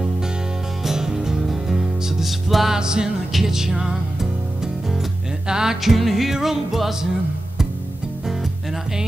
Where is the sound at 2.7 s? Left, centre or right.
Centre.